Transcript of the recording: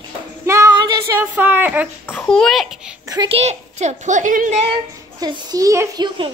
Now I'm just gonna fire a quick cricket to put him there to see if you can.